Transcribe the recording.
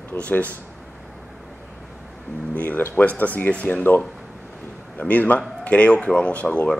Entonces, mi respuesta sigue siendo la misma. Creo que vamos a gobernar.